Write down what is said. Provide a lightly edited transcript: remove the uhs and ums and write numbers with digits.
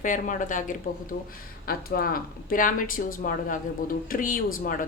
ಮಾಡೋದಾಗಿರಬಹುದು, ಅಥವಾ pyramids use ಮಾಡೋದಾಗಿರ್ಬೋದು, tree use ಮಾಡೋದು.